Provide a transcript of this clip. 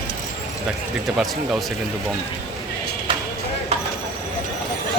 দেখতে পাচ্ছেন গাউসিয়া কিন্তু বন্ধ।